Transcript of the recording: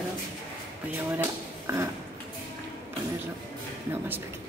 Voy ahora a ponerlo no más pequeño.